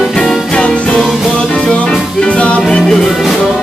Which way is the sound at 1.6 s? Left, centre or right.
Left.